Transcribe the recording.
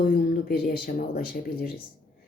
Doyumlu bir yaşama ulaşabiliriz.